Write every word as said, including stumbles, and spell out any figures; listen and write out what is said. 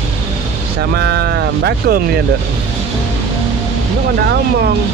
Sama Mbakung ya, Nduk. Nduk kok ndak omong.